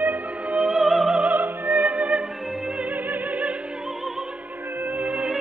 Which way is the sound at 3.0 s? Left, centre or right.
Right.